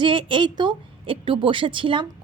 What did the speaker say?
যে এই তো একটু বসেছিলাম।